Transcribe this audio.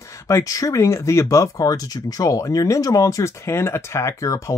by tributing the above cards that you control, and your ninja monsters can attack your opponent.